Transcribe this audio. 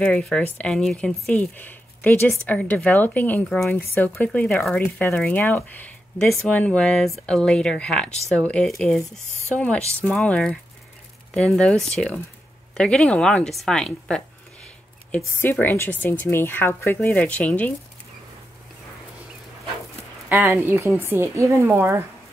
Very first, and you can see they just are developing and growing so quickly. They're already feathering out. This one was a later hatch, so it is so much smaller than those two. They're getting along just fine, but it's super interesting to me how quickly they're changing. And you can see it even more.